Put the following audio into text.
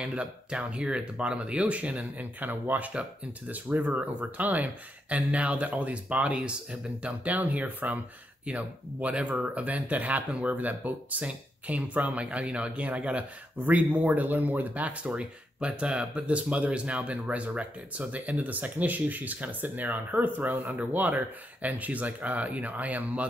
Ended up down here at the bottom of the ocean and kind of washed up into this river over time. And now that all these bodies have been dumped down here from, you know, whatever event that happened, wherever that boat sank came from. You know, again, I got to read more to learn more of the backstory, but this mother has now been resurrected. So at the end of the second issue, she's kind of sitting there on her throne underwater, and she's like, you know, I am